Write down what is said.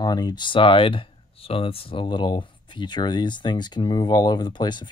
On each side. So that's a little feature. These things can move all over the place if